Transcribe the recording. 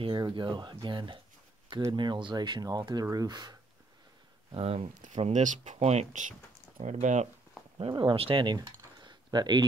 Here we go again. Good mineralization all through the roof. From this point, right about where I'm standing, about 80